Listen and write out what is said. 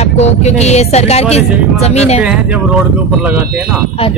आपको, क्योंकि ये सरकार की जमीन है। जब रोड के ऊपर लगाते हैं ना।